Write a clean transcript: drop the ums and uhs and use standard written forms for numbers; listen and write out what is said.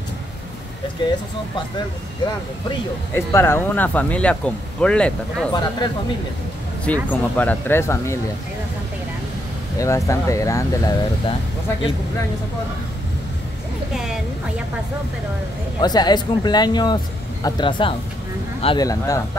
Es que esos son pasteles grandes, fríos. Es para una familia completa, todo. Para tres familias. Sí, como para tres familias. Es bastante grande. Es bastante grande, la verdad. O sea que es cumpleaños esa cosa. Sí, que no, ya pasó, pero ella O sea, es cumpleaños atrasado. Ajá. Adelantado.